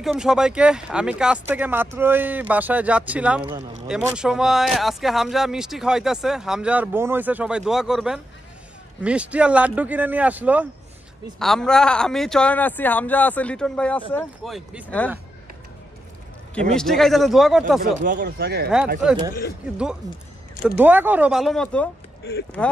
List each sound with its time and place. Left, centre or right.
0.0 s speech: centre
16.7 s speech: centre
18.0 s speech: right
20.6 s speech: centre